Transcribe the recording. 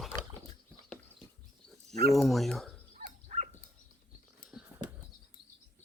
Ё-моё.